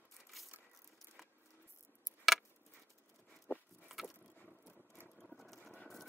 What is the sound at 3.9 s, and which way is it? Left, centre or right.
Vehicle, centre.